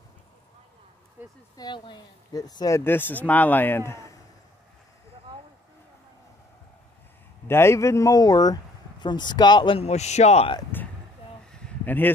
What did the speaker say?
This is their land. It said, this is my land. David Moore from Scotland was shot. And his